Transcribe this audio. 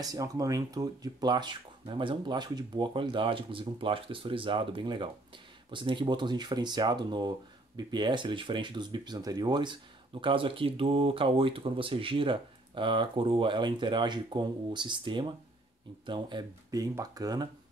É um acabamento de plástico, né? Mas é um plástico de boa qualidade, inclusive um plástico texturizado, bem legal. Você tem aqui um botãozinho diferenciado no Beep S, ele é diferente dos bips anteriores. No caso aqui do K8, quando você gira a coroa, ela interage com o sistema, então é bem bacana.